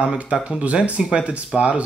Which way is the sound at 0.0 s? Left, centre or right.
Right.